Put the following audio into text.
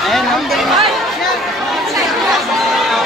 Ayan, no?